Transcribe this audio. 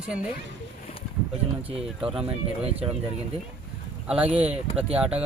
రోజుల నుంచి టోర్నమెంట్ నిర్వహించడం జరిగింది. అలాగే ప్రతి ఆటగాడు.